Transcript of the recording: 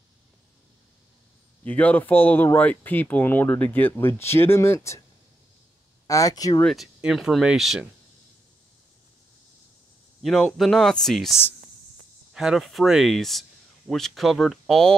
You got to follow the right people in order to get legitimate, accurate information. You know, the Nazis had a phrase which covered all